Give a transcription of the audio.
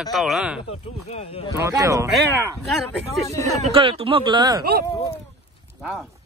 Tau lawm. Tus no tej zaum koj yog tus muaj lawm.